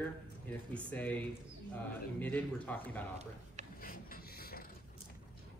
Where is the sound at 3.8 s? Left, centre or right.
Left.